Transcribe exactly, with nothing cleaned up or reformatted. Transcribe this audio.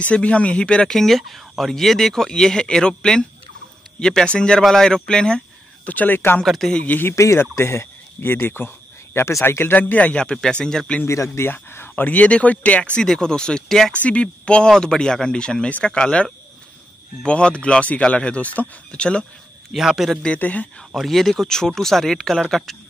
इसे भी हम यहीं पे रखेंगे। और ये देखो ये है एरोप्लेन, ये पैसेंजर वाला एरोप्लेन है। तो चलो एक काम करते हैं, यहीं पे ही रखते हैं। ये देखो यहाँ पे साइकिल रख दिया, यहाँ पे पैसेंजर प्लेन भी रख दिया। और ये देखो टैक्सी, देखो दोस्तों टैक्सी भी बहुत बढ़िया कंडीशन में, इसका कलर बहुत ग्लॉसी कलर है दोस्तों। तो चलो यहाँ पे रख देते हैं। और ये देखो छोटू सा रेड कलर का।